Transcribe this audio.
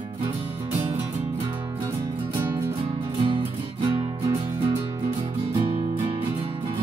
(no speech)